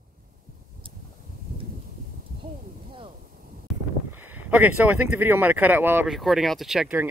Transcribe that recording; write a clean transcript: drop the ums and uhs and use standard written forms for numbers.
Holy hell. Okay, so I think the video might have cut out while I was recording. I'll have to check during